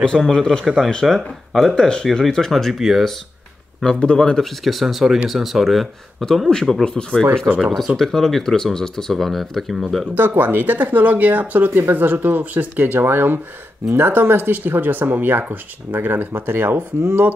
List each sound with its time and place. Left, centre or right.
0.0 s a man's voice: centre
3.8 s speech: centre
10.1 s speech: right